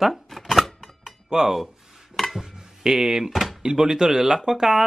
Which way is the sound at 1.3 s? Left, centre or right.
Centre.